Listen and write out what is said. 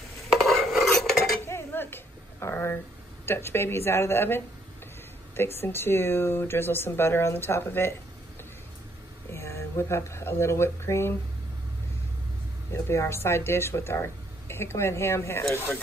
Okay, look, our Dutch baby's out of the oven. Fixing to drizzle some butter on the top of it and whip up a little whipped cream. It'll be our side dish with our jicama and ham hash.